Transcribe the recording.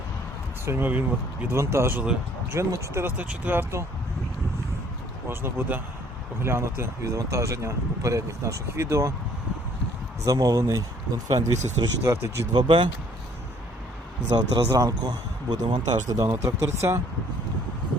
Сьогодні ми відвантажили Джинму 404. Можна буде оглянути відвантаження попередніх наших відео. Замовлений Донфен 244 G2B. Завтра зранку будемо вантажити даного тракторця.